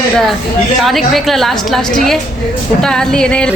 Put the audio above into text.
Tonic ಬೇಕಲ್ಲ ಲಾಸ್ಟಿಗೆ ಊಟ ಅಲ್ಲಿ ಏನೇ.